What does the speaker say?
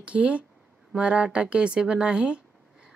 देखिए हमारा आटा कैसे बना है।